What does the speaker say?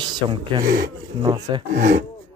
Xong kia nó sẽ.